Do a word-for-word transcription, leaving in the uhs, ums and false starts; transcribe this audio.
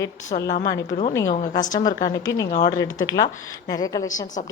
Rate சொல்லாமல் அனுப்பிடுவோம். நீங்கள் உங்கள் கஸ்டமருக்கு அனுப்பி நீங்கள் ஆர்டர் எடுத்துக்கலாம். நிறைய கலெக்ஷன்ஸ்.